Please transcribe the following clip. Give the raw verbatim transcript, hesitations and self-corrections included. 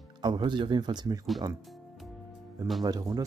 Aber hört sich auf jeden Fall ziemlich gut an. Wenn man weiter runter